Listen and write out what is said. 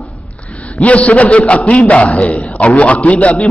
ये सिर्फ एक अकीदा है और वो अकीदा भी।